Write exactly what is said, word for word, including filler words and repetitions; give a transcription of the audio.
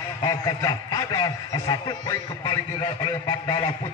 Gajah Mada. Satu poin kembali diraih oleh Mandala.